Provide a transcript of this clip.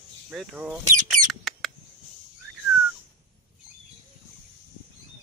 बैठो।